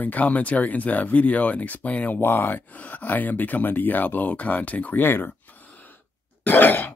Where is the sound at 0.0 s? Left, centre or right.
Left.